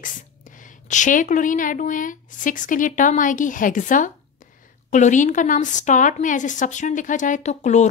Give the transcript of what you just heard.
6 chlorine add हुए हैं, 6 के लिए टर्म आएगी हेक्सा। क्लोरीन का नाम स्टार्ट में as a substituent लिखा जाए तो क्लोरो।